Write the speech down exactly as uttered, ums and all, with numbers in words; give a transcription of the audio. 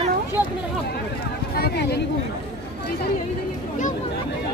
चल मेरा हाथ पकड़, अब अकेले नहीं घूमना। इधर ही है, इधर ही है।